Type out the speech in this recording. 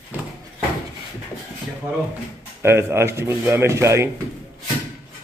Yapar o. Evet, aşçımız Mehmet Şahin.